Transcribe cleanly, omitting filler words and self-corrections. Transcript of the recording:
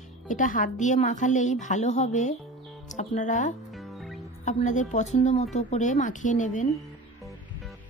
এটা হাত দিয়ে মাখালেই ভালো হবে, আপনারা আপনাদের পছন্দ মতো করে মাখিয়ে নেবেন।